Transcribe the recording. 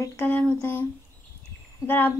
Colour होता है। अगर आप।